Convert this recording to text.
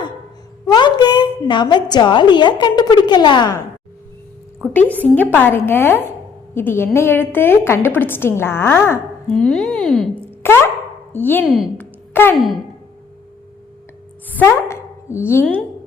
வாங்க நாம ஜாலியா கண்டுபிடிக்கலாம். குட்டீஸ், இங்க பாருங்க, இது என்ன எழுத்து கண்டுபிடிச்சிட்டீங்களா? க இன் கண், ச இங்.